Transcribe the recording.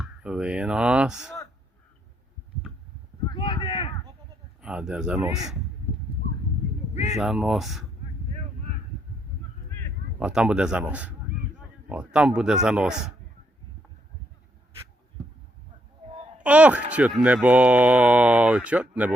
Винос. А де занос? Занос. А там буде занос. О, там буде занос. Ох, чуть не був, чуть не був.